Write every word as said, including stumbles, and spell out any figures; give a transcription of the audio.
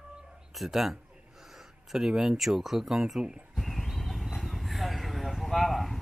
子弹，这里边九颗钢珠。要出发了。